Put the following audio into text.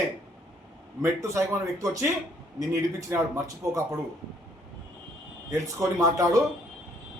మెట్టు సాయికుమార్ వ్యక్తి వచ్చి నిన్ను ఇడిపించినాడు, మర్చిపోకప్పుడు తెలుసుకొని మాట్లాడు.